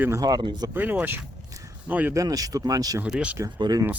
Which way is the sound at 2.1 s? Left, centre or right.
Right.